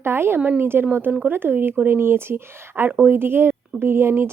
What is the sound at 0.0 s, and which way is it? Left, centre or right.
Speech, right.